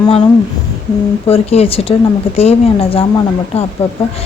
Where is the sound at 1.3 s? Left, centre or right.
Left.